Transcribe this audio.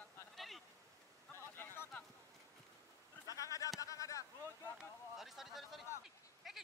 Belakang ada, belakang ada. Sorry, sorry, sorry, sorry.